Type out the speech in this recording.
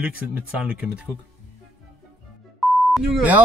Glück sind mit Zahnlücke mit, guck. Junge. Ja,